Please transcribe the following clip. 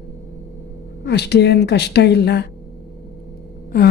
ಅಷ್ಟೇನು ಕಷ್ಟ ಇಲ್ಲ.